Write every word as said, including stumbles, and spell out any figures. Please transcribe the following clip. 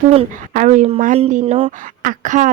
আৰু ইমান দিনৰ আশা।